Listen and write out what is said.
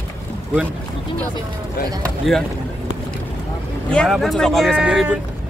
Bun. Iya. Gimana Bun sosok Alia sendiri, Bun?